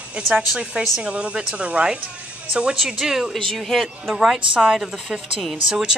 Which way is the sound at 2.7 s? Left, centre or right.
Centre.